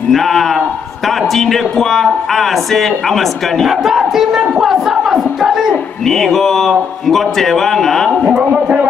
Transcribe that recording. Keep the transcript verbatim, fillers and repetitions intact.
Na tatindekwa ase amasikani. Na tatindekwa ase amasikani. Nigo ngoteba ng'a. Nigo ngoteba.